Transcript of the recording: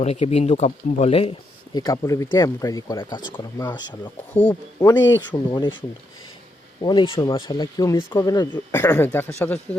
অনেকে বিন্দু কাপড় বলে, এই কাপড়ের ভিতরে এমব্রয়ডারি করা কাজ করা, মাশাআল্লাহ খুব অনেক সুন্দর, অনেক সুন্দর, অনেক সুন্দর মাশাআল্লাহ। কেউ মিস করবে না, দেখার সাথে সাথে।